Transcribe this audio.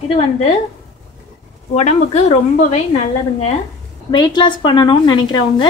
இது உடம்புக்கு ரொம்பவே நல்லதுங்க. வெயிட் லாஸ் பண்ணணும்னு நினைக்கிறவங்க.